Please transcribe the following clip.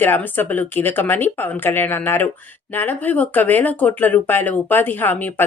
గ్రామ సభలు కీలకమని పవన్ కళ్యాణ్ అన్నారు. 41,000 కోట్ల రూపాయల ఉపాధి హామీ.